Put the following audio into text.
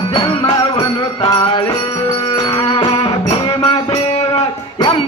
ಜನ್ಮವನ್ನು ತಾಳಿ. ಭೀಮದೇವ.